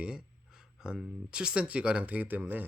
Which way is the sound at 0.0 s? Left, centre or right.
Centre.